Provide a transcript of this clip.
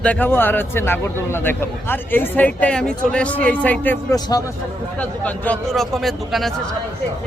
দেখাবো আর হচ্ছে নাগরদোলনা দেখাবো। আর এই সাইডটায় আমি চলে এসেছি, এই সাইডটায় পুরো সব আছে ফুচকার দোকান, যত রকমের দোকান আছে সব আছে।